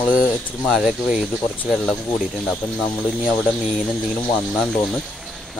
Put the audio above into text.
ഇച്ചിരി മഴയൊക്കെ പെയ്ത് കുറച്ച് വെള്ളം കൂടിയിട്ടുണ്ട്. അപ്പം നമ്മൾ ഇനി അവിടെ മീൻ എന്തെങ്കിലും വന്നിട്ടുണ്ടോയെന്ന്.